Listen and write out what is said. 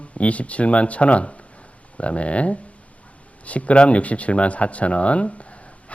27만 1,000원, 그 다음에 10g 67만 4천원,